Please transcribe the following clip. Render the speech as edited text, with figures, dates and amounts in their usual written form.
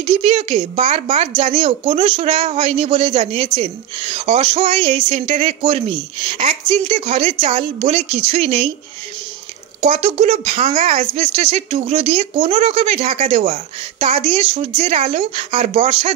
বিডিপিওকে বারবার জানিয়েও কোনো সুরাহা হয়নি বলে জানিয়েছেন অসহায় এই সেন্টারের কর্মী। এক চিলতে ঘরে চাল বলে কিছুই নেই, কতকগুলো ভাঙা অ্যাসবেস্টাসের টুকরো দিয়ে কোনো রকমে ঢাকা দেওয়া, তা দিয়ে সূর্যের আলো আর বর্ষা।